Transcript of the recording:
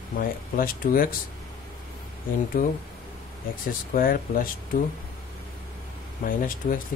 Plus 2x into x square plus 2 minus 2x।